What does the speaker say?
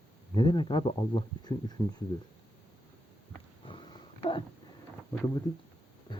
Ne demek abi Allah üçün üçüncüsüdür? Matematik.